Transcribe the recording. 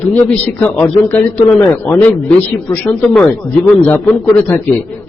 দুনিয়াবী শিক্ষা অর্জনকারীর তুলনায় অনেক বেশি প্রশান্তময় জীবন যাপন করে থাকে।